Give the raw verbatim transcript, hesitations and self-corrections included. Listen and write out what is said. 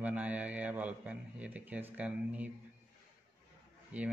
बनाया गया ball pen. ये देखिए इसका नीब, ये।